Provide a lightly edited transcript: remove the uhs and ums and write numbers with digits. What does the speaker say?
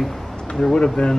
There would have been.